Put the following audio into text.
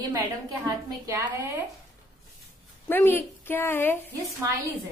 ये मैडम के हाथ में क्या है? मैम ये क्या है? ये स्माइलीज है।